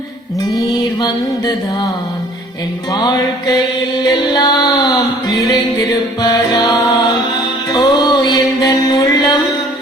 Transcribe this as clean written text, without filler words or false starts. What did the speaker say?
நீர் வந்ததால் என் வாழ்க்கையில் எல்லாம் நிறைந்திருப்பதால். ஓ, எந்தன் உள்ளம்.